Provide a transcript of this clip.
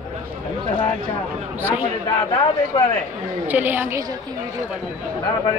सही। चलिए आगे जाते हैं, वीडियो बनाते हैं।